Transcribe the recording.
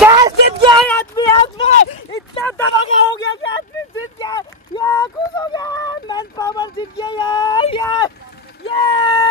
जीत गया आदमी, आज में इतना धमाका हो गया कि आदमी जीत गया, ये खुश हो गया, मैन पावर जीत गया, ये।